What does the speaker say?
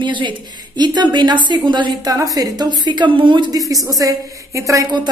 Minha gente. E também na segunda a gente tá na feira, então fica muito difícil você entrar em contato.